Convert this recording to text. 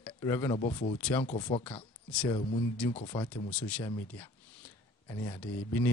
Reverend Ɔbɔfoɔ otua nkurɔfoɔ ka sɛ ɔmo ndi nkurɔfoɔ atɛm wɔ social media ɛne ade ebi ne.